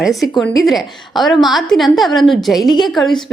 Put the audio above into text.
ಬಳಸಿಕೊಂಡಿದ್ರೆ ಅವರ ಮಾತಿನಂತೆ ಅವರನ್ನು ಜೈಲಿಗೆ ಕಳುಹಿಸಬೇಕು.